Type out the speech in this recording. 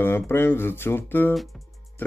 Да направим за целта.